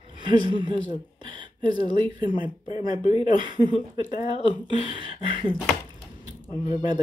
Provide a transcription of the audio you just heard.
There's a leaf in my burrito. What the hell? Over by the